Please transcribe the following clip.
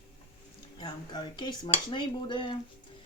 Я вам кажу, який смачний буде.